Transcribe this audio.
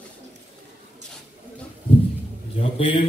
Дякую.